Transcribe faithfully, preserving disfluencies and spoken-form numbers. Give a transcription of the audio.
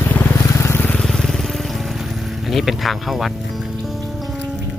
อันนี้เป็นทางเข้าวัด